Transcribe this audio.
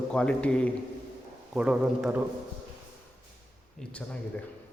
Quality ಕೊಡೋರಂಥರು. ಇದು ಚೆನ್ನಾಗಿದೆ.